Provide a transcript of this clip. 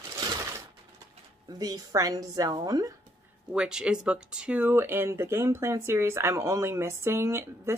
The Friendzone, which is book 2 in the Game Plan series. I'm only missing